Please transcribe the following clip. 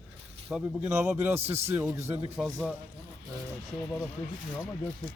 Tabii bugün hava biraz sisli, o güzellik fazla şey olarak gözükmüyor ama gerçekten.